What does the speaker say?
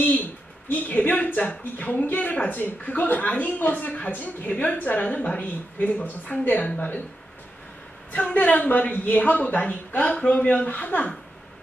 이 개별자, 이 경계를 가진, 그것 아닌 것을 가진 개별자라는 말이 되는 거죠. 상대라는 말은. 상대라는 말을 이해하고 나니까 그러면 하나.